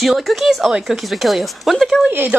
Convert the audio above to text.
Do you like cookies? Oh wait, cookies would kill you. Wouldn't they kill you?